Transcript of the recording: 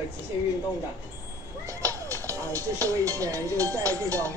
极限运动的。啊，这是我以前就是在这个。